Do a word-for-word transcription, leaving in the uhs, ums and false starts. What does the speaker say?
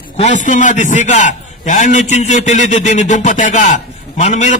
కోస్తున్నది సిగ, యాడ్నొచ్చించో తెలీదు దీని దుంప తెగ. మన మీద.